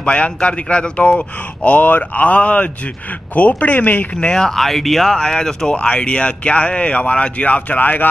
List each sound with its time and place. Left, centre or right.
0.0 s a man's voice: left
4.4 s speech: centre
5.8 s a man's voice: left